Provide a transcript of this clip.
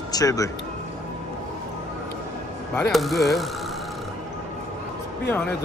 7불. 말이 안 돼. 식비 안에.